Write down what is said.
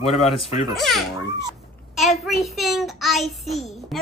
What about his favorite story? Everything I See.